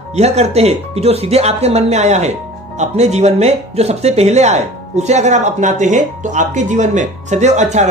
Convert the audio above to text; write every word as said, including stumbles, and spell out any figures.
यह करते हैं कि जो सीधे आपके मन में आया है, अपने जीवन में जो सबसे पहले आए उसे अगर आप अपनाते हैं तो आपके जीवन में सदैव अच्छा।